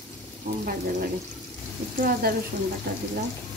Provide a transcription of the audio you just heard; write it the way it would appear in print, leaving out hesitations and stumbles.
কম ভাজা লাগে। একটু আদা রসুন বাটা দিলাম।